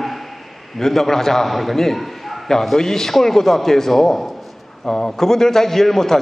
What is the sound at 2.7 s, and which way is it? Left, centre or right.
A man's voice, centre.